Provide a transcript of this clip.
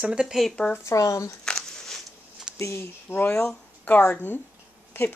Some of the paper from the Royal Garden paper.